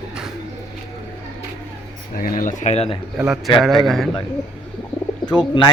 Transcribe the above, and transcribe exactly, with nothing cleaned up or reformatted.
দেখেন এলা ছাইরা দেখেন। এলা ছাইরা দেখেন। চোখ নাই।